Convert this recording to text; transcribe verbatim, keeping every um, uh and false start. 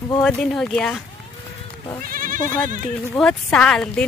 बहुत दिन हो गया, बहुत दिन, बहुत साल दिन।